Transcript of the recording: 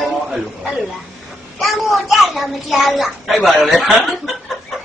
အဲ့လို အဲ့လိုလား တန်ဖိုးကြိုက်လားမကြိုက်လား ကြိုက်ပါတော့လေ။